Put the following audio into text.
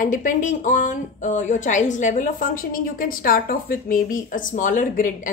And depending on your child's level of functioning, you can start off with maybe a smaller grid.